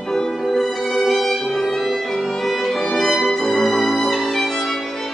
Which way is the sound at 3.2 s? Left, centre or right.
Centre.